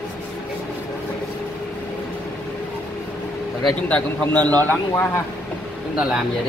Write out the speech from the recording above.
Thật ra chúng ta cũng không nên lo lắng quá ha. Chúng ta làm về.